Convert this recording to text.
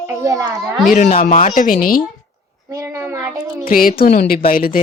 అయ్యలారా, మీరు నా మాట విని మీరు నా మాట విని క్రేతు నుండి.